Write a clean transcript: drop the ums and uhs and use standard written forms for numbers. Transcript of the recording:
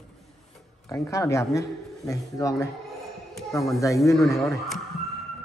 Cánh khá là đẹp nhé. Đây, giòn đây. Giòn còn dày nguyên luôn này các bác này.